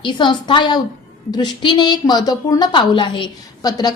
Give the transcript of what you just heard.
ही संस्था या दृष्टीने एक महत्त्वपूर्ण पाऊल आहे. पत्रकार.